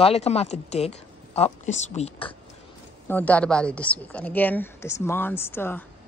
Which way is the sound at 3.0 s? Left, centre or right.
Centre.